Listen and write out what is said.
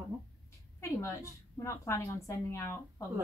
Pretty much. We're not planning on sending out a